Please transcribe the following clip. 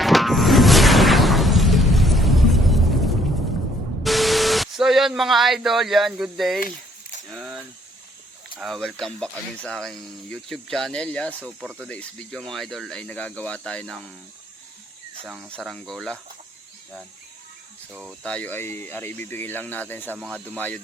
So yan mga idol, yan, good day. Yan. Welcome back again sa aking YouTube channel. Yan. So for today's video mga idol ay nagagawa tayo ng isang saranggola. Yan. So tayo ay ibibigay lang natin sa mga dumayo.